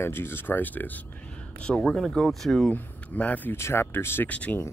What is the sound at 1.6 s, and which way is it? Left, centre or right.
Speech, centre.